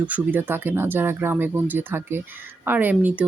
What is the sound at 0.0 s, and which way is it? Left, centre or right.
A woman's voice, centre.